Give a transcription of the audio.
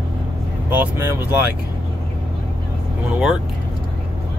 Boss man was like, you want to work?